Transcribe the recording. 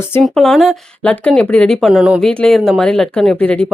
சிம்பிளான லட்கன் எப்படி ரெடி பண்ணணும், வீட்டிலே இருந்த மாதிரி லட்கன் எப்படி ரெடி.